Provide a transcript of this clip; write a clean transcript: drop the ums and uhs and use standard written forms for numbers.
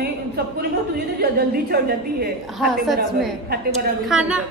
सबको नहीं, तुझे तो जल्दी चढ़ जाती है। हाँ, सच में। खाते बराबर। खाना।